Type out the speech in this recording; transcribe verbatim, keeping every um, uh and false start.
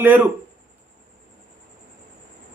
లేరు.